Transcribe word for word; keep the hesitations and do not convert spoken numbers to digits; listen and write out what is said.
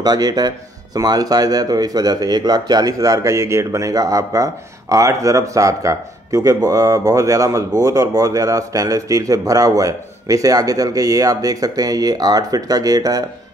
Gate है, small size है, तो इस वजह से एक लाख चालीस हज़ार का ये गेट बनेगा आपका आठ ज़रब सात का, क्योंकि बहुत ज़्यादा मजबूत और बहुत ज़्यादा स्टेनलेस स्टील से भरा हुआ है। इसे आगे चल के ये आप देख सकते हैं, ये आठ फिट का गेट है।